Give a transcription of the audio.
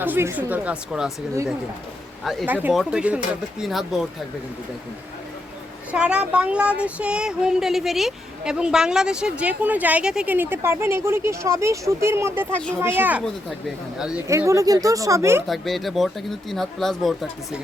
খুবই সুতার কাজ করা আছে কিন্তু দেখেন। আর এটা বড়টা কিন্তু থাকবে 3 হাত বড় থাকবে কিন্তু দেখেন। সারা বাংলাদেশে হোম ডেলিভারি এবং বাংলাদেশের যে কোনো জায়গা থেকে নিতে পারবেন। এগুলো কি সবই সুতির মধ্যে থাকবে ভাইয়া? সবই সুতির মধ্যে থাকবে এখানে। আর এখানে এগুলো কিন্তু সবই থাকবে। এটা বড়টা কিন্তু 3 হাত প্লাস বড় থাকতেছে।